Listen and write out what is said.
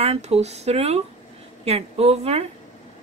Pull through, yarn over,